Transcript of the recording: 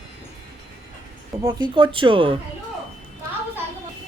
বাবা, কি করছো?